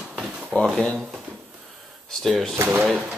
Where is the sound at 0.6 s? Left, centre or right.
Centre.